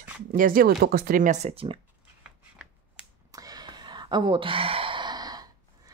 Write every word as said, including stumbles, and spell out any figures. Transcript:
Я сделаю только с тремя с этими. Вот.